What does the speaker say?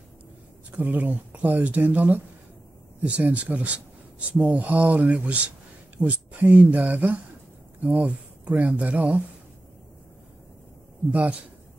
It's got a little closed end on it. This end's got a small hole and it was peened over. Now I've ground that off, but